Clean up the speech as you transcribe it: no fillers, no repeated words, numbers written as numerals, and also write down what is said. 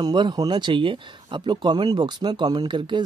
Number होना चाहिए, आप लोग कमेंट बॉक्स में कमेंट करके।